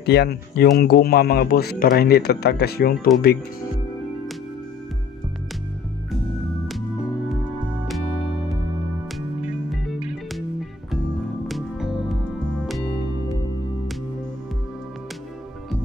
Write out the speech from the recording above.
Yan, yung guma mga boss, para hindi tatagas yung tubig.